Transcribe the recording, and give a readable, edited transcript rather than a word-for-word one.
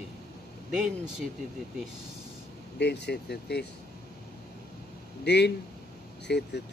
Densititis. Densititis. Densititis.